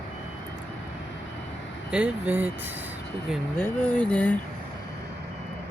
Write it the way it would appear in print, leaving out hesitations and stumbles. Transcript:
Evet, bugün de böyle.